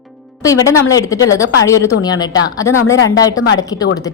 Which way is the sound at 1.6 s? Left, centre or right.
Centre.